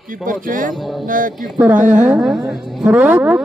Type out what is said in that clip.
Keeper change, नया keeper आए हैं फरूक।